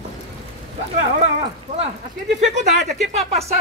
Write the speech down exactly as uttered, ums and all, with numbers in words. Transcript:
Vai lá, vai lá, vai lá. Aqui é dificuldade, aqui pra passar.